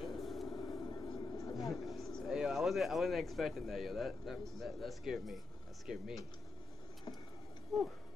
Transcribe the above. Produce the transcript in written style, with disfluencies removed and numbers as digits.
Hey, yo, I wasn't expecting that, yo. That scared me. That scared me. Whew.